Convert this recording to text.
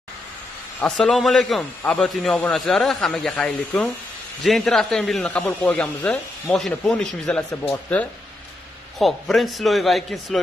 Assalomu alaykum, Abatini obunachilari, hammaga xayrli kun. Gentra avtomobilini qabul qilib olganmiz. Mashina полный шумоизоляция bo'lyapti. Xo'p, birinchi слой va ikkinchi слой.